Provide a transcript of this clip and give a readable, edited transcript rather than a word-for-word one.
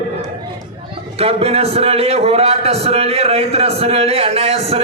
ಕಬ್ಬಿನ ಹೆಸರಲ್ಲಿ, ಹೋರಾಟ ಹೆಸರಲ್ಲಿ, ರೈತರ ಹೆಸರಲ್ಲಿ, ಅನ್ಯಾಯ ಹೆಸರಲ್ಲಿ.